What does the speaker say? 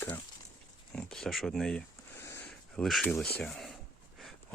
От все, що од неї лишилося.